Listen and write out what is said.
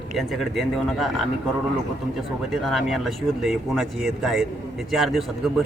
यांच्याकडे ध्यान देऊ नका. आम्ही करोडो लोक तुमच्यासोबत आहेत आणि आम्ही यांना शोधलं, हे कोणाची आहेत, काय आहेत. हे 4 दिवसात गप्प.